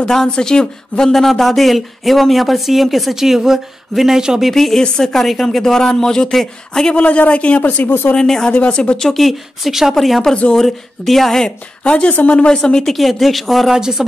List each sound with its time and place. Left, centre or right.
0.0 s speech: centre
4.5 s speech: centre
5.1 s speech: centre
5.6 s speech: centre
7.0 s a man's voice: left
7.6 s speech: left
8.2 s speech: centre
8.5 s speech: left
9.0 s speech: centre
9.7 s speech: centre
11.8 s speech: left
12.8 s speech: centre